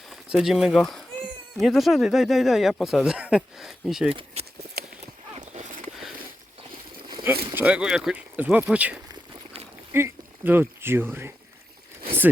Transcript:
Sadzimy go. Nie dasz rady, daj, daj, daj, ja posadzę. Misiek. Trzeba go jakoś złapać. I do dziury.